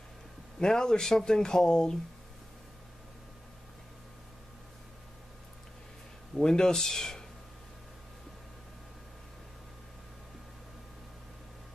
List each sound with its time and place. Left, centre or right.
0.6 s speech: centre
6.3 s speech: centre